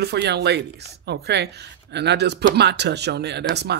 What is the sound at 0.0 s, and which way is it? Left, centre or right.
Speech, right.